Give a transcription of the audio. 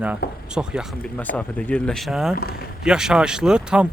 Çox yaxın bir məsafədə yerləşən yaşayışlı, tam.